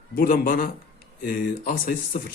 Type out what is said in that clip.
Buradan bana A sayısı 0.